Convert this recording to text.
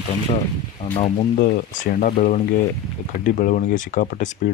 ಅಂತಂದ್ರೆ ನಾವು ಮುಂದೆ ಶೇಂಗಾ ಬೆಳವಣಿಗೆ, ಕಡ್ಡಿ ಬೆಳವಣಿಗೆ ಸಿಕ್ಕಾಪಟ್ಟೆ ಸ್ಪೀಡ್.